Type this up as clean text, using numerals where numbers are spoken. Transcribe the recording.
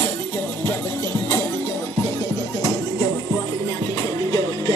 Bustin' out the.